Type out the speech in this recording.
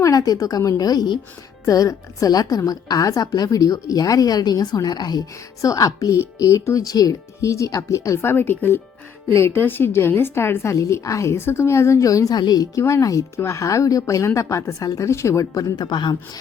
मनात येतो का मंडळी? तर चला तर मग आज आपला व्हिडिओ या रिगार्डिंगच होणार आहे. सो आपली A to Z ही जी आपली अल्फाबेटिकल लेटर्सची जर्नी स्टार्ट झालेली आहे. सो तुम्ही अजून जॉईन झाले किंवा नाहीत किंवा हा व्हिडिओ पहिल्यांदा पाहत असाल तर शेवटपर्यंत पहा.